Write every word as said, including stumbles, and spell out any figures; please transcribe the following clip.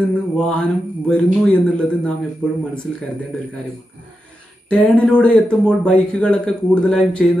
നിന്ന് വാഹനം വരുന്നു എന്നുള്ളത് നാം എപ്പോഴും മനസ്സിൽ കരുതേണ്ട ഒരു കാര്യമാണ്. ടേണിലൂടെ എത്തുമ്പോൾ ബൈക്കുകളൊക്കെ കൂടുതലായും ചെയ്യുന്ന.